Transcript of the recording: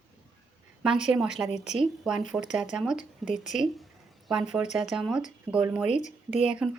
মাংসের মশলা দিচ্ছি 1/4 চা চামচ, দিচ্ছি 1/4 চা চামচ গোলমরিচ দিয়ে এখন।